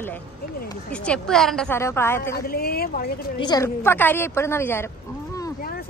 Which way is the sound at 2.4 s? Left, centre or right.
Left.